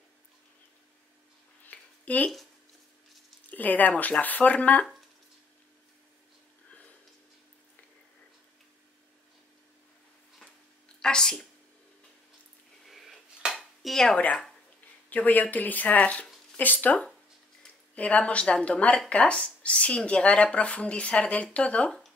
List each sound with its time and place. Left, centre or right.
1.7 s a sound: centre
3.4 s speech: left
11.0 s speech: centre
12.8 s a sound: centre
13.6 s dishes: centre
15.0 s speech: left